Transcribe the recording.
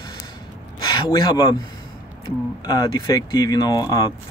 We have a defective, you know,